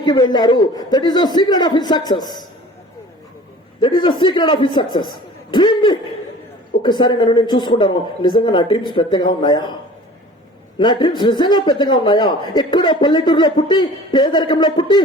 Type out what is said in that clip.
వెళ్ళారు. That is the secret of his success. That is the secret of his success. Dream big. ఒక్కసారి నన్ను నేను చూసుకుంటాను, నిజంగా నా డ్రీమ్స్ పెద్దగా ఉన్నాయా? నా డ్రీమ్స్ నిజంగా పెద్దగా ఉన్నాయా? ఎక్కడో పల్లెటూరులో పుట్టి, పేదరికంలో పుట్టి.